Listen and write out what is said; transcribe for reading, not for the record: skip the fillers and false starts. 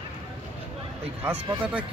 এই ঘাস পাতাটা।